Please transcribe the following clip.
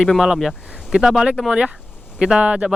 TV malam ya. Kita balik teman ya. Kita.